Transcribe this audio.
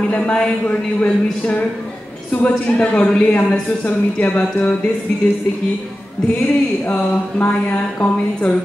हामीलाई माया गर्ने वेलविसर, शुभचिन्तकहरूले हामीलाई सोसियल मिडियाबाट देश विदेशदेखि धेरै माया कमेन्ट्सहरू।